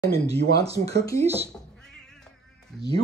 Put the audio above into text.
Diamond, do you want some cookies? You